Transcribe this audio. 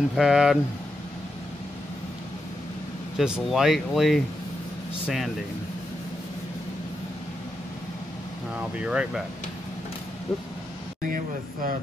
Pad, just lightly sanding. I'll be right back. It with